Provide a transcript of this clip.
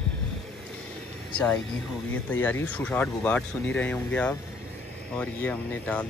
चाय की हो गई है तैयारी, सुसाट बुबाट सुन ही रहे होंगे आप। और ये हमने डाल